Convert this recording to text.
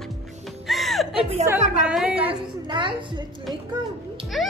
It's so nice. It's nice. It's lekker.